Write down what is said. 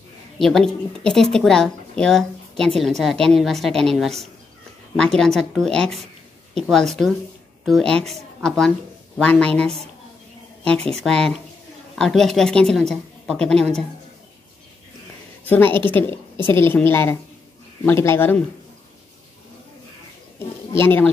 यो पनि यस्तै यस्तै कुरा हो, यो क्यान्सल हुन्छ, टेन इन्भर्स र टेन इन्भर्स। बाँकी रहन्छ 2x equals to 2x upon 1 minus x square। अब 2x 2x cancel हुन्छ, पक्कै पनि हुन्छ। सुरुमा एक स्टेप यसरी लेख्यौँ, मिलाएर मल्टिप्लाई गरौँ, यहाँनिर।